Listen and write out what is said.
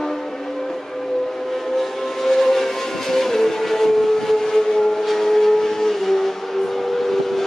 (no speech)